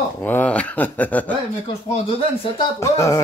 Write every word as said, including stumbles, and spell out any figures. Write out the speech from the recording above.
Ouais. Ouais, mais quand je prends un dos d'âne, ça tape. Ouais.